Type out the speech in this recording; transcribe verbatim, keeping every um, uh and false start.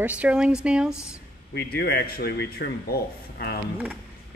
Sterling's nails? We do actually. We trim both. Um,